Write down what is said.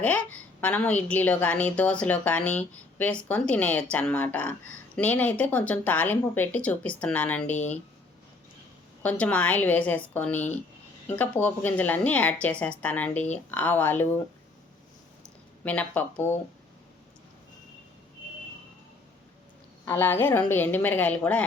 మనము ఇడ్లీలో కానీ దోశలో కానీ వేసుకొని తినేయచ్చు అనమాట. నేనైతే కొంచెం తాలింపు పెట్టి చూపిస్తున్నానండి. కొంచెం ఆయిల్ వేసేసుకొని ఇంకా పోపు గింజలన్నీ యాడ్ చేసేస్తానండి. ఆవాలు, మినప్పప్పు, అలాగే 2 ఎండుమిరగాయలు కూడా.